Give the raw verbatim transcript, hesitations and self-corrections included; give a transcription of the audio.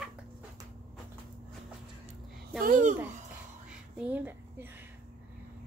Now lean back. Lean back.